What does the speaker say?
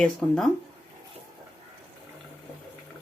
వేసుకుందాం.